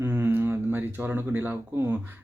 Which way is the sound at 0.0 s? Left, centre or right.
Right.